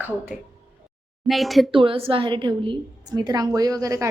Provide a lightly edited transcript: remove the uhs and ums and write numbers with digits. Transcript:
दाखवते. नाही, इथे तुळस बाहेर ठेवली. मी इथे रांगोळी वगैरे काढ.